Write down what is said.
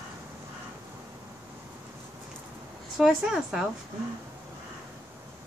So I said herself.